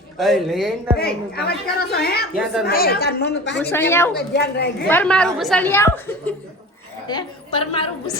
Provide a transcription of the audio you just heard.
એ લઈ આવીને તાર મમ્મી. અવાજ કરો છો હે? ક્યાં તાર મમ્મી? તાર મમ્મી પાસે ભૂસણી આવ. ધ્યાન રાખજે. પર મારું ભૂસણી આવ. હે, પર મારું.